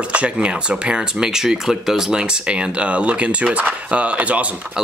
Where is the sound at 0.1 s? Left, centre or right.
Right.